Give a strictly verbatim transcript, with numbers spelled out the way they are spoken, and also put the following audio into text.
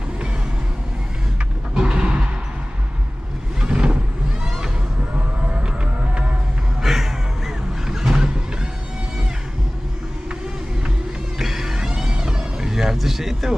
You have to see to.